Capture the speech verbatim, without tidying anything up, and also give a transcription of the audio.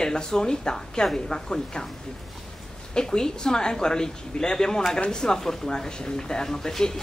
La sua unità che aveva con i campi. E qui sono ancora leggibile, abbiamo una grandissima fortuna a Cascina d'Interno, perché i